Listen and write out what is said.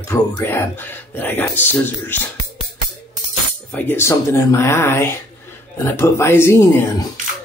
Program that I got scissors. If I get something in my eye, then I put Visine in.